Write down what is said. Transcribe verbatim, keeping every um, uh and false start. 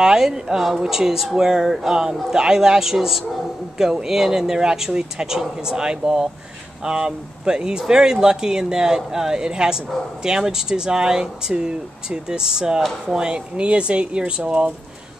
Uh, which is where um, the eyelashes go in and they're actually touching his eyeball. Um, but he's very lucky in that uh, it hasn't damaged his eye to, to this uh, point, and he is eight years old.